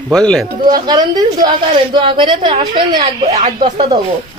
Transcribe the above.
বুঝলেন? দোয়া করেন দিদি, দোয়া করেন, দোয়া করে তো আসবেন, 8 বস্তা দেবো।